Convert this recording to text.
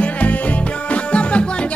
Aka bëggoon.